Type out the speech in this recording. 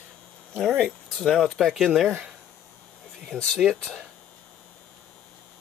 Alright, so now it's back in there, if you can see it.